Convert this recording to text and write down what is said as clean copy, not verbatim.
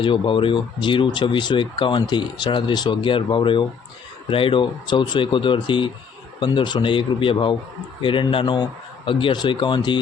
જેવો ભાવ રહ્યો. જીરું 2651થી 3711 ભાવ રહ્યો. રાયડો 1471થી 1501 રૂપિયા ભાવ. એરંડાનો 1151થી.